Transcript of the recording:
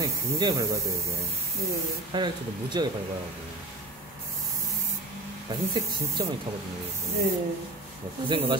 굉장히 밝아져요, 이게. 네. 하이라이트도 무지하게 밝아하고. 나 흰색 진짜 많이 타거든요, 이거. 네. 그 생각.